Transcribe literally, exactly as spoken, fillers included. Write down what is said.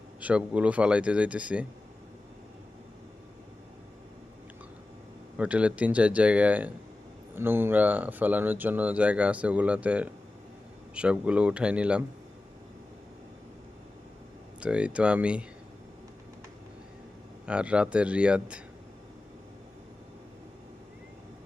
সবগুলো ফালাইতে যাইতেছি। হোটেলের তিন চার জায়গায় নোংরা ফেলানোর জন্য জায়গা আছে, ওগুলাতে সবগুলো উঠাই নিলাম। তো এই তো আমি আর রাতের রিয়াদ।